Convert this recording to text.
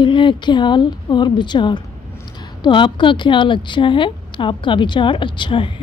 फिर है ख्याल और विचार। तो आपका ख्याल अच्छा है, आपका विचार अच्छा है।